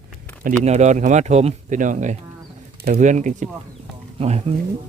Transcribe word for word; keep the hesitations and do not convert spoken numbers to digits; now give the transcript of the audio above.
เอาดินเอาดอนเข้ามาถมพี่น้องเอ้ยแต่เพื่อนก็สิ โอ้ยมัน